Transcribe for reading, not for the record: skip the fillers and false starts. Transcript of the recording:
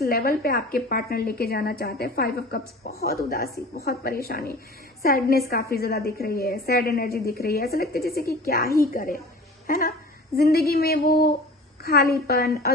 Level पे आपके partner लेके जाना चाहते हैं। Five of cups, बहुत उदासी, बहुत परेशानी, सैडनेस काफी ज्यादा दिख रही है, सैड एनर्जी दिख रही है। ऐसा लगता है जैसे कि क्या ही करे, है ना, जिंदगी में वो खालीपन,